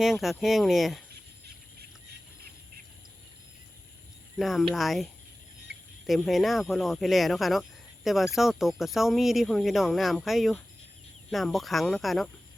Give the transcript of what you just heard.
ห้งคักแห้งเนี่ย น้ำหลาย เต็มไหหน้าพอรอเพแลเนาะค่ะเนาะแต่ว่าเศร้าตกกับเศร้ามีที่พ่อแม่พี่น้องน้ำใครอยู่ น้ำบ่ขังเนาะค่ะเนาะ